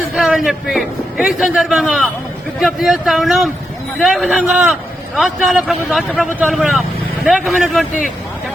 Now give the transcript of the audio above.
తీసుకురావాలని చెప్పి ఈ సందర్భంగా విజ్ఞప్తి చేస్తా ఉన్నాం. ఇదే విధంగా రాష్ట్ర ప్రభుత్వాలు కూడా అనేకమైనటువంటి.